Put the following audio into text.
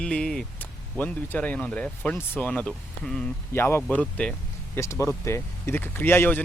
ಇಲ್ಲಿ ಒಂದು ವಿಚಾರ ಏನು ಅಂದರೆ, ಫಂಡ್ಸು ಅನ್ನೋದು ಯಾವಾಗ ಬರುತ್ತೆ, ಎಷ್ಟು ಬರುತ್ತೆ, ಇದಕ್ಕೆ ಕ್ರಿಯಾ ಯೋಜನೆ.